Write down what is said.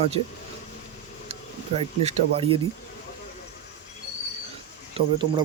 আছে, ব্রাইটনেসটা বাড়িয়ে দিই, তবে তোমরা।